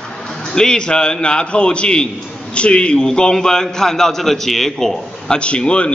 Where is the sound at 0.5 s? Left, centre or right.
Centre.